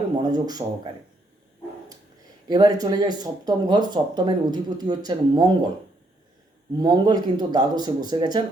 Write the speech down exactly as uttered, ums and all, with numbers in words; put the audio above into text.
মনোযোগ সহকারে। এবারে চলে যায় সপ্তম ঘর। সপ্তমের অধিপতি হচ্ছেন মঙ্গল। মঙ্গল কিন্তু দ্বাদশে বসে গেছেন।